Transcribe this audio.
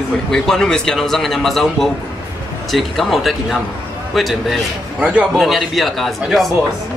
We, kwani umesikia anauzanga nyama za umbwa huko? Cheki, kama hutaki nyama, we tembeza. Unajua boss. Unaniharibia kazi. Unajua boss.